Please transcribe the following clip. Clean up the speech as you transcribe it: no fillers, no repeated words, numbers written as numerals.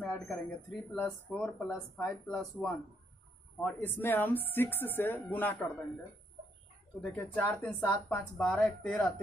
Add करेंगे 3 + 4 + 5 + 1 और इसमें हम 6 से गुना कर देंगे। तो देखिए 4 3 7 5 12 1 13,